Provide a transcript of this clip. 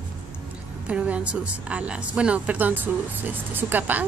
Pero vean sus alas. Bueno, perdón, su capa.